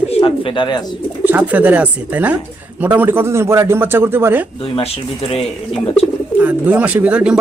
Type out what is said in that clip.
7 ফেদারে আছে। 7 ফেদারে আছে, তাই না? মোটামুটি কতদিন পরে ডিম বাচ্চা করতে পারে? 2 মাসের ভিতরে ডিম বাচ্চা। 2 মাসের ভিতরে ডিম।